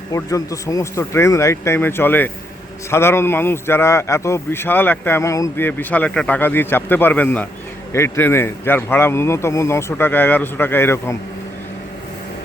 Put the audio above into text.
পর্যন্ত সমস্ত train right টাইমে চলে। সাধারণ মানুষ যারা এত বিশাল একটা অ্যামাউন্ট দিয়ে, বিশাল একটা টাকা দিয়ে চাপতে পারবেন না এই ট্রেনে, যার ভাড়া ন্যূনতম 900 টাকা, 1100 টাকা এরকম।